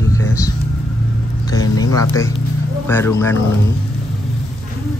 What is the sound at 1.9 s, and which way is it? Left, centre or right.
Speech, centre.